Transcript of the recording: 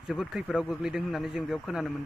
जोबोद खैफोदाव गोग्लैदों होननानै जों बेयाव खोनानो मोनदों।